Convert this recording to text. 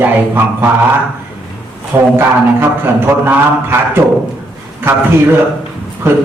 ญ่ฝั่งขวา โครงการนะครับเขื่อนทดน้ำผาจุกครับที่เลือกพื้น